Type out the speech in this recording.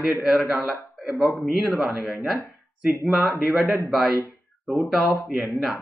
Error കാണാനുള്ള about മീൻ എന്ന് പറഞ്ഞു കഴിഞ്ഞാൽ sigma divided by root of n ആണ്.